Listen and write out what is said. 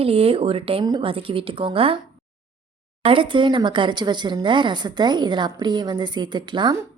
ஒரு டைம் வதக்கி விட்டுக்கோங்க. அடுத்து நம்ம கரைச்சி வச்சுருந்த ரசத்தை இதில் அப்படியே வந்து சேர்த்துக்கலாம்.